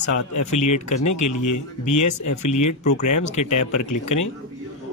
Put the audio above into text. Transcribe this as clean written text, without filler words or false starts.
साथ एफिलिएट करने के लिए BS affiliate programmes के टैब पर क्लिक करें।